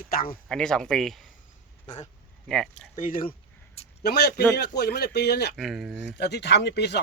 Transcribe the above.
ตังค์ อันนี้2 ปี นะ เนี่ย ปีหนึ่งยังไม่ได้ปีนะกล้วยยังไม่ได้ปีนะเนี่ย อืม แต่ที่ทำนี่ปี